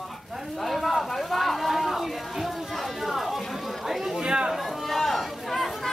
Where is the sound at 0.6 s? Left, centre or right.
Centre.